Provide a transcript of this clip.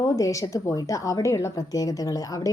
ദേശത്ത് പോയിട്ട് അവിടെയുള്ള പ്രത്യേകതകൾ, അവിടെ.